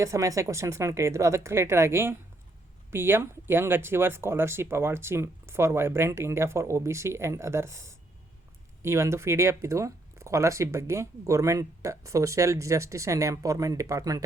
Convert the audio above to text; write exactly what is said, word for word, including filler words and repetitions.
ಸಮಸ್ಯೆ ಕ್ವಶನ್ಸ್ಗಳನ್ನ ಕೇಳಿದರು. ಅದಕ್ಕೆ ರಿಲೇಟೆಡ್ ಆಗಿ P M Young Achiever Scholarship Award Scheme for Vibrant India for O B C and others, ಈ ಒಂದು P D F ಇದು ಸ್ಕಾಲರ್ಶಿಪ್ ಬಗ್ಗೆ, Government Social Justice and Empowerment Department.